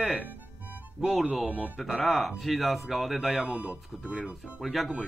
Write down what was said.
でゴールドを持ってたらシーザース側でダイヤモンドを作ってくれるんですよ。これ逆も。